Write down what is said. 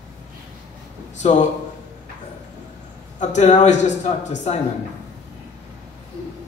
So, up till now, he's just talked to Simon.